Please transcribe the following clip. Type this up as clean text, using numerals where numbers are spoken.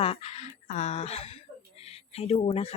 ให้ดูนะคะ